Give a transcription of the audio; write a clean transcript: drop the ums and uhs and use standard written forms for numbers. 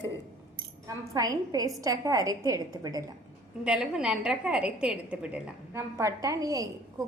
நாம் ஃபைன் பேஸ்டாக அரைத்து எடுத்து விடலாம். இந்த அளவு நன்றாக அரைத்து எடுத்து விடலாம். நாம் பட்டாணியை